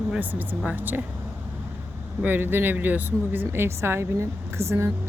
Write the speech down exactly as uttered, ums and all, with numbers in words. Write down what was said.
Burası bizim bahçe. Böyle dönebiliyorsun. Bu bizim ev sahibinin kızının.